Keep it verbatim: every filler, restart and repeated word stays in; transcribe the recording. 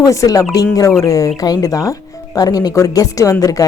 Whistle அப்படிங்கிற ஒரு kind தான். பாருங்கள், இன்றைக்கி ஒரு கெஸ்ட்டு வந்திருக்காரு.